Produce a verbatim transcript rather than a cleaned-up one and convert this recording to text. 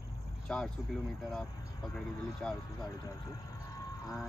चार सौ किलोमीटर आप पकड़ के चलिए, चार सौ साढ़े चार सौ।